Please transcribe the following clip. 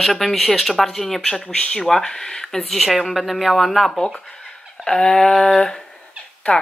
Żeby mi się jeszcze bardziej nie przetłuściła, więc dzisiaj ją będę miała na bok. Tak.